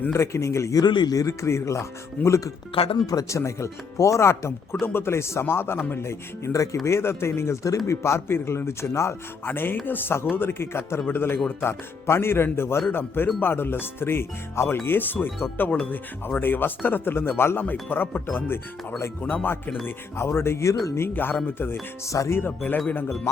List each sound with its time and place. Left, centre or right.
0.1 s speech: left
0.8 s speech: left
1.1 s speech: left
2.7 s speech: left
3.1 s speech: left
19.2 s speech: centre
19.8 s speech: left
22.1 s speech: left
22.4 s speech: left